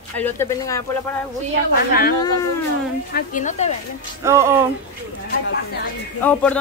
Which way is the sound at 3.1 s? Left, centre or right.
Left.